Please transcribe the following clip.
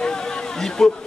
Il peut.